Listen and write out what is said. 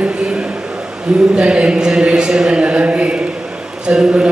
Youth and young generation and అలాగే చదువుకున్న.